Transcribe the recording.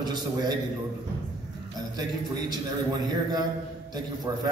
Just the way I did, Lord. And I thank you for each and every one here, God. Thank you for our family.